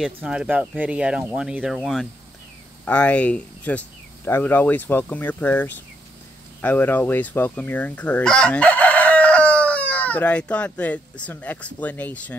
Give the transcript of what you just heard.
It's not about pity. I don't want either one. I would always welcome your prayers. I would always welcome your encouragement. But I thought that some explanation.